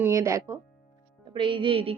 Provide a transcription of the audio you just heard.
নিয়ে দেখো। তারপরে এই যে এদিক।